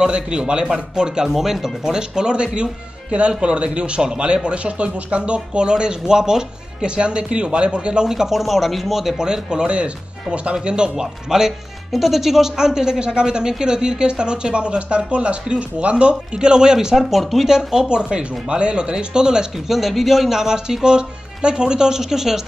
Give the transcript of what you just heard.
De crew, ¿vale? Porque al momento que pones color de crew, queda el color de crew solo, ¿vale? Por eso estoy buscando colores guapos que sean de crew, ¿vale? Porque es la única forma ahora mismo de poner colores, como estaba diciendo, guapos, ¿vale? Entonces, chicos, antes de que se acabe también quiero decir que esta noche vamos a estar con las crews jugando y que lo voy a avisar por Twitter o por Facebook, ¿vale? Lo tenéis todo en la descripción del vídeo y nada más, chicos. Like, favorito, suscribiros.